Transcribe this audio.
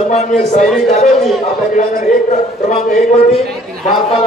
सन्माननीय सायली जाधवजी आपल्या क्रीडांगण 1 क्रमांक 1 वरती महात्मा.